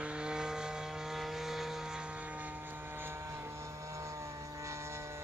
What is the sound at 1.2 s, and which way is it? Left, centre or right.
Vehicle, centre.